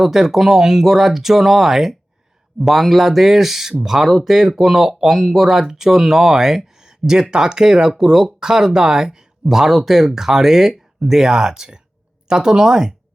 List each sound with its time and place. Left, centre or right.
0.0 s speech: centre